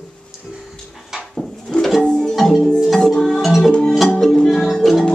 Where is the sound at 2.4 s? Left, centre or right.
Centre.